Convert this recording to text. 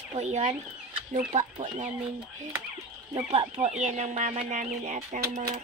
Po yun. Lupa po namin. Lupa po yun ng mama namin at ng mga